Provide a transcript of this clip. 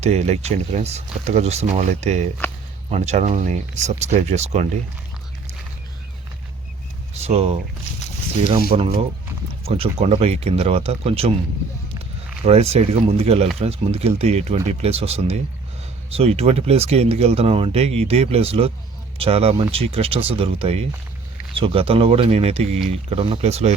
అయితే లైక్ చేయండి ఫ్రెండ్స్. కొత్తగా చూస్తున్న వాళ్ళైతే మన ఛానల్ని సబ్స్క్రైబ్ చేసుకోండి. సో శ్రీరాంపురంలో కొంచెం కొండపైకి ఎక్కిన తర్వాత కొంచెం రైట్ సైడ్గా ముందుకు వెళ్ళాలి ఫ్రెండ్స్. ముందుకెళ్తే ఎటువంటి ప్లేస్ వస్తుంది. సో ఇటువంటి ప్లేస్కి ఎందుకు వెళ్తున్నాం అంటే ఇదే ప్లేస్లో చాలా మంచి క్రిస్టల్స్ దొరుకుతాయి. సో గతంలో కూడా నేనైతే ఇక్కడ ఉన్న ప్లేస్లో.